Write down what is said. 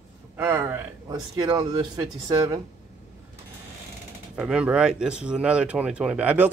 All right, let's get on to this 57. If I remember right, this was another 2020. I built